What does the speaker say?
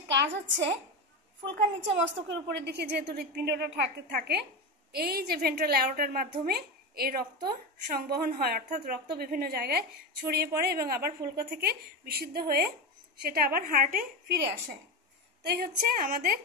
কাজ হচ্ছে ফুলকার নিচে মস্তকের উপরের দিকে যেহেতু হৃৎপিণ্ডটা থাকে, এই যে ভেন্ট্রাল অ্যাওর্টার মাধ্যমে এই রক্ত সংবহন হয়, অর্থাৎ রক্ত বিভিন্ন জায়গায় ছড়িয়ে পড়ে এবং আবার ফুলকা থেকে বিশুদ্ধ হয়ে সেটা আবার হার্টে ফিরে আসে। তাই হচ্ছে আমাদের।